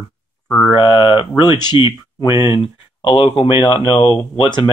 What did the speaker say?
for really cheap when a local may not know what to